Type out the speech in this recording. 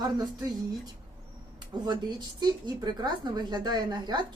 Гарно стоїть у водичці і прекрасно виглядає на грядці.